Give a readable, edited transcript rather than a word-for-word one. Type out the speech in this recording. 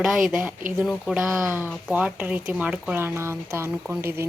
ಇದೆ, ಇದನ್ನು ಕೂಡ ಪಾಟ್ ರೀತಿ ಮಾಡ್ಕೊಳ್ಳೋಣ ಅಂತ ಅಂದ್ಕೊಂಡಿದ್ದೀನಿ.